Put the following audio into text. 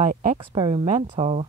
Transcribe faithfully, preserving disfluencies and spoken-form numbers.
By experimental.